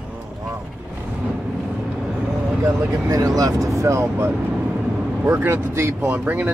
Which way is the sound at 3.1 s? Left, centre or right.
Right.